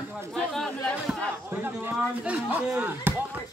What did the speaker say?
21-17.